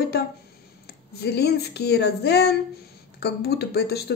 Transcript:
Это Зелинский Розен, как будто бы это что-то.